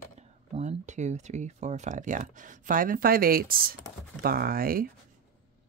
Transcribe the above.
1, 2, 3, 4, 5. Yeah, 5 5/8 by